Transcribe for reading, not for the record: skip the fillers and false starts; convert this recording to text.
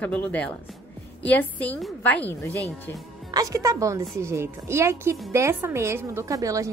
Cabelo delas. E assim vai indo, gente. Acho que tá bom desse jeito. E aqui dessa mesmo, do cabelo, a gente